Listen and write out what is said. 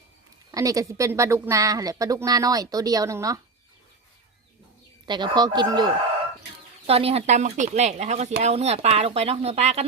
อันนี้ก็สิเป็นปลาดุกนาแหละปลาดุกนาน้อยตัวเดียวหนึ่งเนาะ แต่ก็พอกินอยู่ ตอนนี้หันตำมักพริกแหลกแล้วเขาก็สิเอาเนื้อปลาลงไปเนาะเนื้อปลาก็